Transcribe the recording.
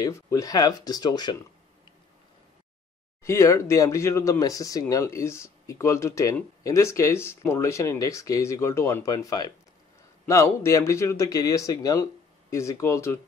Will have distortion. Here the amplitude of the message signal is equal to 10. In this case, modulation index K is equal to 1.5. Now the amplitude of the carrier signal is equal to